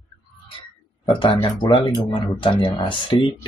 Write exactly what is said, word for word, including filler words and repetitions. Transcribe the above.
Pertahankan pula lingkungan hutan yang asri.